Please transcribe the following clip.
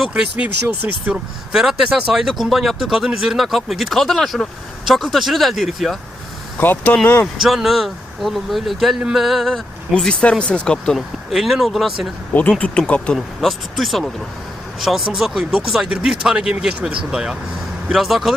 Yok, resmi bir şey olsun istiyorum. Ferhat desen sahilde kumdan yaptığı kadın üzerinden kalkmıyor. Git kaldır lan şunu. Çakıl taşını deldi herif ya. Kaptanım. Canı. Oğlum öyle gelme. Muz ister misiniz kaptanım? Eline ne oldu lan senin? Odun tuttum kaptanım. Nasıl tuttuysan odunu. Şansımıza koyayım. 9 aydır bir tane gemi geçmedi şurada ya. Biraz daha kalır.